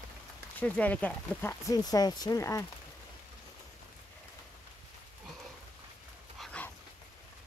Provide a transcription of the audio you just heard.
Should really get the cats in safe, shouldn't I? Hang on.